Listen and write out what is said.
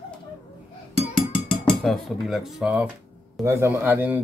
This has to be like soft. So guys, I'm adding